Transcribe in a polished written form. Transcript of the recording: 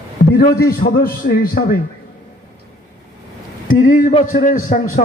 বিরোধী সদস্য হিসাবে 30 বছরের সাংসদ।